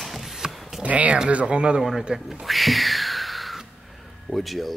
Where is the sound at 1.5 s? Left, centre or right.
Right.